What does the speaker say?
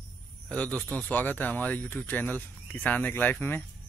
Hello दोस्तों, स्वागत है हमारे YouTube channel किसान एक लाइफ में।